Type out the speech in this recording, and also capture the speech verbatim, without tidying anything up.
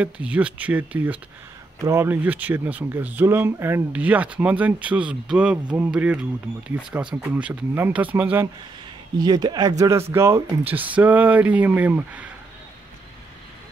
یُتھ چھُ ییٚتہِ یُتھ پرٛابلِم، یُتھ چھُ ییٚتنَس وٕنکیٚس ظُلم۔ اینڈ یَتھ منٛز چھُس بہٕ وُمبرِ روٗدمُت ییٖتِس کالَس کُنوُہ شیٚتھ نَمتھَس منٛز ییٚتہِ ایٚگزِڈَس گوٚو۔ یِم چھِ سٲری یِم یِم۔